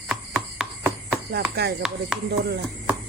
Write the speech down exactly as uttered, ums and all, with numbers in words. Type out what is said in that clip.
ลาบไก่ก็บ่ได้กินดนละ.